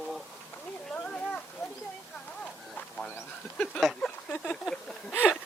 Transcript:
ไม่เห็นเลอะเลยอะเลอะนิดเดียวเองค่ะ พอแล้ว